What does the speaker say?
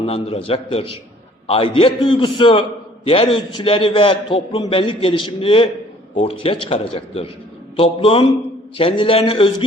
Canlandıracaktır. Aidiyet duygusu, değer ölçüleri ve toplum benlik gelişimini ortaya çıkaracaktır. Toplum kendilerini özgün